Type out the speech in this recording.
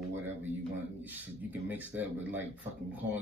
Whatever you want. You can mix that with like fucking corn.